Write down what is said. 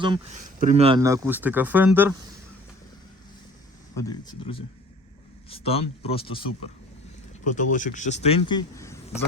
Преміальна акустика Fender. Подивіться, друзі. Стан просто супер. Потолочок чистенький.